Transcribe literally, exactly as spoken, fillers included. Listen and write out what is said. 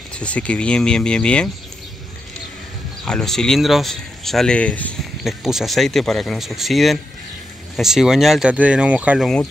Se seque bien, bien, bien, bien. A los cilindros ya les, les puse aceite para que no se oxiden. El cigüeñal traté de no mojarlo mucho.